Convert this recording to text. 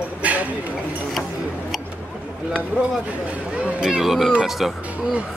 Need a little bit of pesto. Ooh.